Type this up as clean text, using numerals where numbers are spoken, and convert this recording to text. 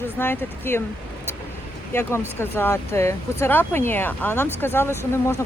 Знаєте, такі, як вам сказати, поцарапані, а нам сказали, що не можна.